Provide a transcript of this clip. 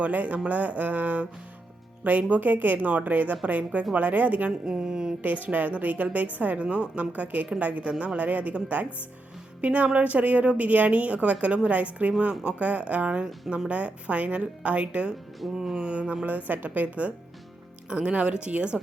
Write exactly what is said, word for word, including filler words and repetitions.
പോലെ നമ്മൾ rainbow cake ആയിരുന്നു ഓർഡർ ചെയ്തത്. അപ്പോൾ റെയിൻബോ കേക്ക് വളരെയധികം ടേസ്റ്റ് ഉണ്ടായിരുന്നു. റീഗൽ ബേക്സ് ആയിരുന്നു നമുക്ക് ആ കേക്ക് ഉണ്ടാക്കി തന്നത്. വളരെയധികം thanks. പിന്നെ നമ്മളൊരു ചെറിയൊരു ബിരിയാണി ഒക്കെ വെക്കലും ഒരു ഐസ്ക്രീം ഒക്കെ ആണ് നമ്മുടെ ഫൈനൽ ആയിട്ട് നമ്മൾ സെറ്റപ്പ് ചെയ്തത്. അങ്ങനെ അവർ ചിയേഴ്സൊക്കെ.